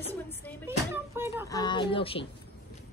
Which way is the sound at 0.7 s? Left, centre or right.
Centre.